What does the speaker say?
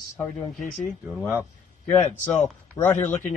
How are you doing, Casey? Doing well. Good. So we're out here looking